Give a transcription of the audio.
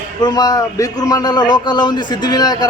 ఇప్పుడు మా బీర్కూరు మండలంలో లోకల్లో ఉంది సిద్ధి వినాయక.